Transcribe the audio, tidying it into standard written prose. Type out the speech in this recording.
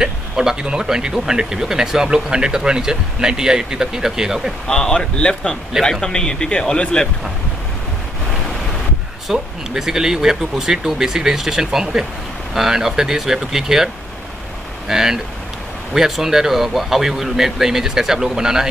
और बाकी दोनों का 20 to 100 KB। Okay, maximum आप लोग 100 का थोड़ा नीचे 90 या 80 तक ही रखिएगा। ओके, और left thumb, right thumb नहीं है, ठीक है, ऑलवेज लेफ्ट। हाँ। So basically we have to proceed to basic registration form. Okay, and after this we have to click here and we have shown that how you will make the images, कैसे आप लोगों को बनाना है।